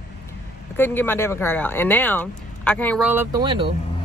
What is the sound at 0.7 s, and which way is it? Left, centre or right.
Speech, centre.